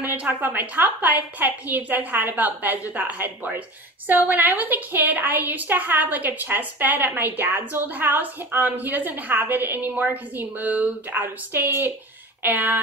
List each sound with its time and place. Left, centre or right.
0.1 s a woman's voice: right